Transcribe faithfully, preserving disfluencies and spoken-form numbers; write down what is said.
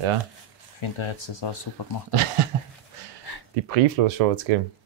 Ja. Ich finde, er hat es auch super gemacht. Die Brieflos-Show hat's gegeben.